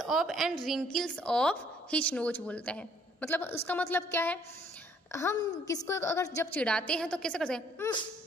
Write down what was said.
Up and wrinkles of his nose बोलता है। मतलब उसका मतलब क्या है, हम किसको अगर जब चिढ़ाते हैं तो कैसे करते हैं?